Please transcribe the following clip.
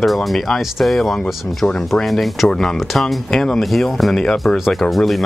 Along the eyestay, along with some Jordan branding, Jordan on the tongue and on the heel. And then the upper is like a really